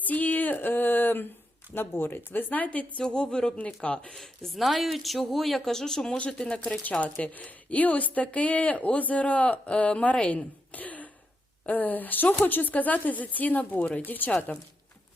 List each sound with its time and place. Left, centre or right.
0.0 s a sound: left
1.7 s speech: left
3.0 s a woman's voice: left
4.5 s a woman's voice: centre; by 6.7 s left
6.9 s speech: left